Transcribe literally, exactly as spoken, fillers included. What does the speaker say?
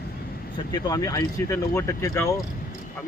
शक्यतो आम्ही ऐंशी ते नव्वद टक्के गाव. आम्ही.